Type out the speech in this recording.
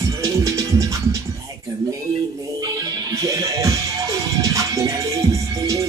Like a meanie, yeah. Then I leave you.